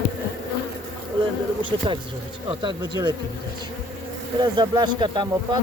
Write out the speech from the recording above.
Holender, muszę tak zrobić. O, tak będzie lepiej widać. Teraz za blaszka tam opadła.